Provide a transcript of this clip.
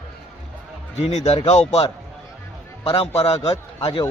જીની દરગાહ ઉપર પરંપરાગત આજે.